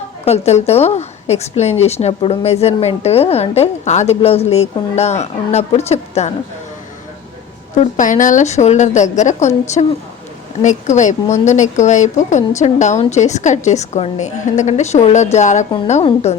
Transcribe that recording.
కొలతలతో ఎక్స్ప్లెయిన్ చేసినప్పుడు మెజర్మెంట్ అంటే ఆది బ్లౌజ్ లేకుండా ఉన్నప్పుడు చెప్తాను. ఇప్పుడు పైన షోల్డర్ దగ్గర కొంచెం నెక్ వైపు, ముందు నెక్ వైపు కొంచెం డౌన్ చేసి కట్ చేసుకోండి, ఎందుకంటే షోల్డర్ జారకుండా ఉంటుంది.